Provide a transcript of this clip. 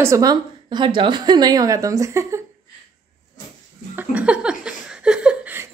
शुभम हट जाओ, नहीं होगा तुमसे।